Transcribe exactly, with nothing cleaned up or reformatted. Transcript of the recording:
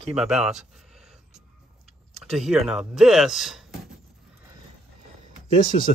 Keep my balance to here. Now this, this is a